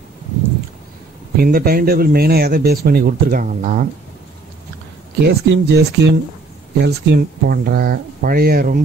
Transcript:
இந்த time table மெயினாக எதை பேஸ் பண்ணி கொடுத்துருக்காங்கன்னா, K scheme, J scheme, L scheme போன்ற பழைய ரொம்ப